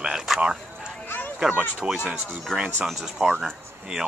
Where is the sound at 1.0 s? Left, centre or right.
Left.